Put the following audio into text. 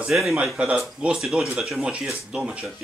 Bazenima i kada gosti dođu da će moći jesti domaće.